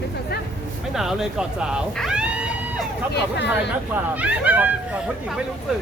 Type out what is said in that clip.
ไม่หนาวเลยกอดสาว ชอบกอดผู้ชายมากกว่ากอดผู้หญิงไม่รู้สึก